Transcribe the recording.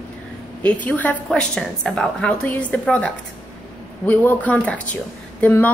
If you have questions about how to use the product, we will contact you. The